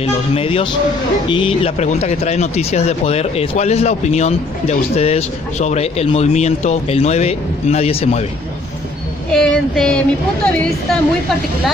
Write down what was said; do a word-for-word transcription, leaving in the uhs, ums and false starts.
Los medios, y la pregunta que trae Noticias de Poder es: ¿cuál es la opinión de ustedes sobre el movimiento El nueve Nadie se Mueve? Eh, de mi punto de vista muy particular,